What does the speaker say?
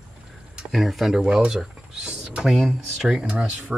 Inner fender wells are clean, straight, and rust-free.